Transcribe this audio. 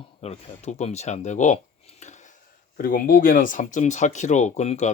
이렇게 두 뼘이 채 안 되고, 그리고 무게는 3.4kg, 그러니까